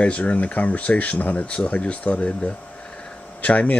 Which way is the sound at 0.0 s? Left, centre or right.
Left.